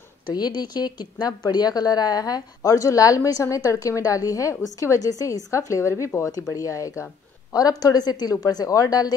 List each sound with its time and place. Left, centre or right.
0.3 s speech: left